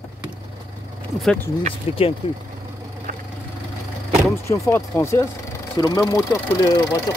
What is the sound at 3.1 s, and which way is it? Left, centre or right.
Vehicle, right.